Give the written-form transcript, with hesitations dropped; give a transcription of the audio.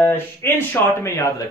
In short में याद रखें।